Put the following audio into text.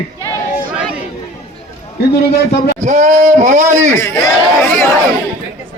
हिंदू हृदय सम्राट. जय भवानी.